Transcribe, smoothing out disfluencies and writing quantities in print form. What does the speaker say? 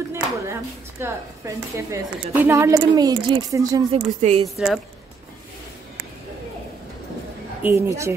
नहीं बोला, हम उसका फ्रेंड्स कैफे सोचा। ये नाहरलगुन में ये जी एक्सटेंशन से घुसते हैं इस तरफ, ये नीचे।